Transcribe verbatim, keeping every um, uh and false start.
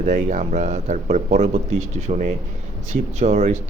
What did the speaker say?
দেয়। আমরা তারপরে পরবর্তী স্টেশনে শিবচর।